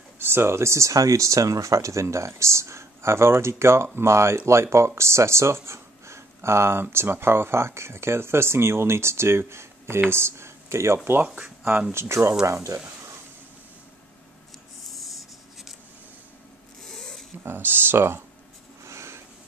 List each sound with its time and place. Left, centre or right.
0.2 s speech: right
11.2 s speech: right
11.9 s speech: right
14.9 s writing: centre
16.8 s a sound: centre
17.5 s speech: right
18.9 s a sound: right